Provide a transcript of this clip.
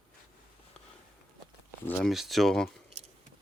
Замість цього.